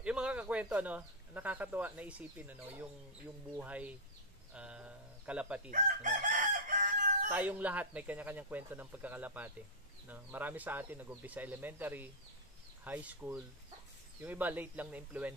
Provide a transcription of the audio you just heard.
Yung mga kakwento, ano, nakakatuwa na isipin, ano, yung buhay kalapatid, ano? Tayong lahat may kanya-kanyang kwento ng pagkakalapate, no? Marami sa atin nag-umpisa elementary, high school, yung iba late lang na influence.